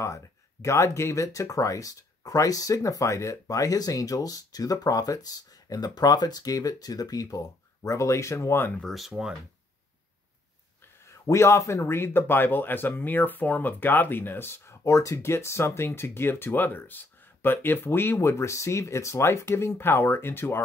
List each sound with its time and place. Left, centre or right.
0.0 s speech: left
8.8 s speech: centre
11.2 s speech: left
14.9 s speech: left